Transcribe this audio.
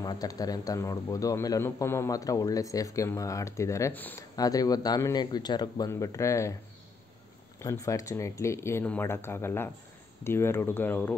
ಮಾತಾಡ್ತಾರೆ ಅಂತ ನೋಡ್ಬೋದು. ಆಮೇಲೆ ಅನುಪಮ ಮಾತ್ರ ಒಳ್ಳೆ ಸೇಫ್ ಗೇಮ್ ಆಡ್ತಿದ್ದಾರೆ. ಆದರೆ ಇವತ್ತು ನಾಮಿನೇಟ್ ವಿಚಾರಕ್ಕೆ ಬಂದುಬಿಟ್ರೆ ಅನ್ಫಾರ್ಚುನೇಟ್ಲಿ ಏನು ಮಾಡೋಕ್ಕಾಗಲ್ಲ. ದಿವ್ಯಾ ರುಡ್ಗರ್ ಅವರು.